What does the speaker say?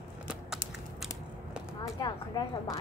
맞아. 그래서.